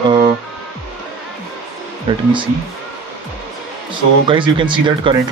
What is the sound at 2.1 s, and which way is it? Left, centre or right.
Speech, centre.